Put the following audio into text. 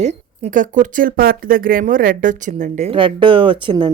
ఇంకా కుర్చీల పార్ట్ దగ్గర ఏమో రెడ్ వచ్చిందండి.